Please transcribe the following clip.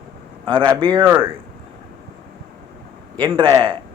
ரபியுல் என்ற